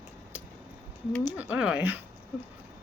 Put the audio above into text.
อร่อย